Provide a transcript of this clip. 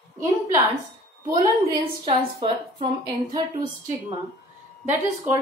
In plants, pollen grains transfer from anther to stigma, that is called